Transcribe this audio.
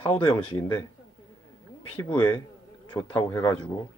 파우더 형식인데 피부에 좋다고 해가지고.